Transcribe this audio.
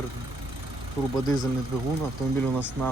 Турбодизельний двигун. Автомобіль у нас на